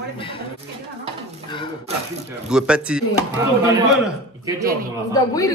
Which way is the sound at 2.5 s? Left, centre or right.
Centre.